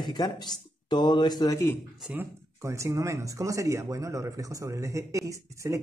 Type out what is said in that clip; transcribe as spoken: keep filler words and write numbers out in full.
Todo esto de aquí, ¿sí? Con el signo menos. ¿Cómo sería? Bueno, lo reflejo sobre el eje X, este es el